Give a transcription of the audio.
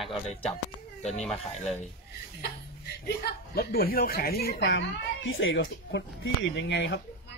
ก็เลยจับตัวนี้มาขายเลย รถด่วนที่เราขายนี่มีความพิเศษกว่าคนที่อื่นยังไงครับ?